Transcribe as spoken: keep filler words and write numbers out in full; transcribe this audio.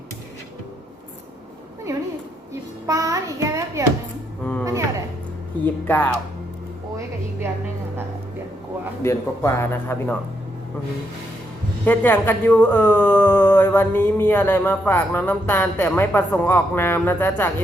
มันอยู่นี่หยิบป้านอีกแค่แป๊บเดียวนึง อืม มันเดียวเด้ ที่ยี่สิบเก้า โอ้ยกับอีกเดือนหนึงอะละเดือนกว่า เดือนกว่าๆนะครับพี่น้องอือหือเฮ็ดอย่างกันอยู่เอ่ยวันนี้มีอะไรมาฝากน้องน้ำตาล แต่ไม่ประสงค์ออกนามนะจ๊ะจาก